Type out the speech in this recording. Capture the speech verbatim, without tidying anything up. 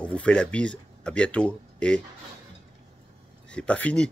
On vous fait la bise, à bientôt et c'est pas fini.